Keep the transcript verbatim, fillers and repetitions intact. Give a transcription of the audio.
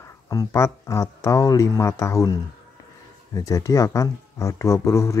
empat atau lima tahun. Ya, jadi akan dua puluh.